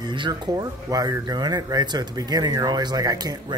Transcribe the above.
Use your core while you're doing it, right? So at the beginning, you're always like, I can't, right?